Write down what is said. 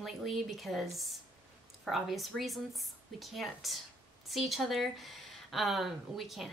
Lately because for obvious reasons we can't see each other. We can't